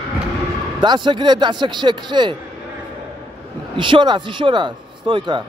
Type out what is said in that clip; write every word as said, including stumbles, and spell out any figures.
Дальше гре, дальше кше, кше. Еще раз, еще раз. Стойка.